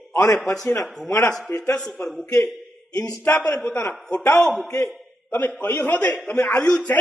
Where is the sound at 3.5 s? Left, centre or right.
Centre.